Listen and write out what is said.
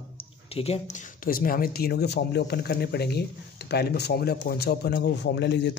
ठीक है, तो इसमें हमें तीनों के फॉर्मूले ओपन करने पड़ेंगे। तो पहले मैं फॉर्मूला कौन सा ओपन होगा वो फॉर्मूला लिख देता।